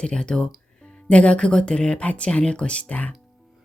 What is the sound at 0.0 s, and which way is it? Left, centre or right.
Speech, centre.